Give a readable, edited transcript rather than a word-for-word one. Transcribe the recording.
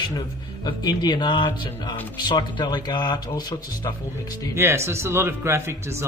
Of Indian art and psychedelic art, all sorts of stuff all mixed in. Yeah, so it's a lot of graphic design.